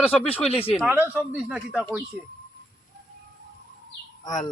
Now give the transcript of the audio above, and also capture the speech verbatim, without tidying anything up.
চব্বিশ কইলিছেন। সাড়ে চব্বিশ না কিতা কইছে।